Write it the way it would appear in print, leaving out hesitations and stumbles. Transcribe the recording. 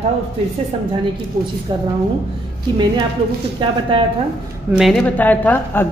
था और फिर से समझाने की कोशिश कर रहा हूँ कि मैंने आप लोगों को क्या बताया था। मैंने बताया था।